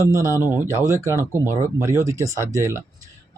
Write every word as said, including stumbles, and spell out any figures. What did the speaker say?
ನಾನು ಯಾವುದೇ ಕಾರಣಕ್ಕೂ ಮರ ಮರೆಯೋದಕ್ಕೆ ಸಾಧ್ಯ ಇಲ್ಲ.